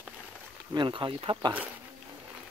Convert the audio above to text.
I'm going to call you Papa.